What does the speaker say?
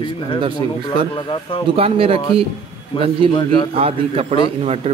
अंदर से घुसकर दुकान में रखी गंजी, लुंगी आदि कपड़े, इन्वर्टर।